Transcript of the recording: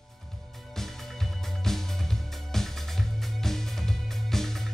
(no speech)